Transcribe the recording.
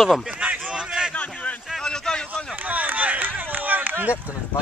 Of them. Nipped them in the back.